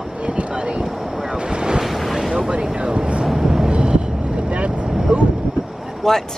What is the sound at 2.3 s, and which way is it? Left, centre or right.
Speech, right.